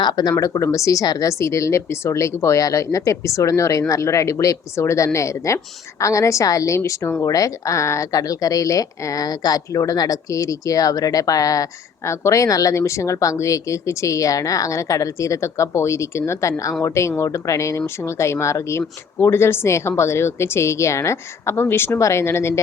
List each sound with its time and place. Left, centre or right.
0.3 s speech: left